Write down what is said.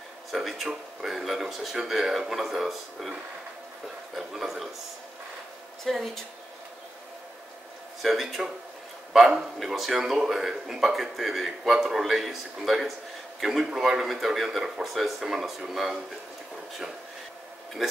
Se ha dicho en la negociación de algunas de las Se ha dicho. Se ha dicho, van negociando un paquete de 4 leyes secundarias que muy probablemente habrían de reforzar el Sistema Nacional de Anticorrupción. En